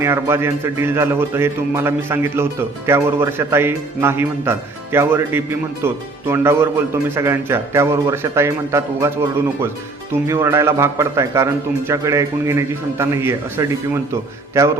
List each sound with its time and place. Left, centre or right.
0.0 s a man's voice: centre
10.2 s a man's voice: centre